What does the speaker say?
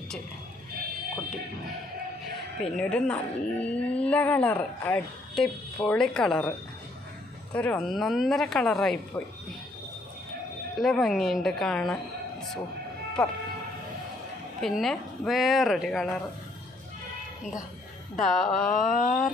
കുട്ടി. പിന്നെ ഒരു നല്ല കളറ്, അടിപൊളി കളറ്. ഇതൊരു ഒന്നൊന്നര കളറായിപ്പോയി. നല്ല ഭംഗിയുണ്ട് കാണാൻ, സൂപ്പർ. പിന്നെ വേറൊരു കളറ്, എന്താ ഡാർക്ക്.